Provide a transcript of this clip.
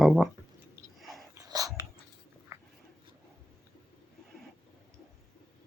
Ba.